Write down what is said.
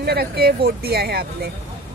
में रख के वोट दिया है आपने?